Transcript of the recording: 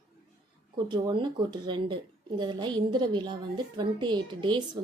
கூற்று 1, கூற்று 2. இந்த இதில் இந்திர விழா வந்து 28 டேஸ்.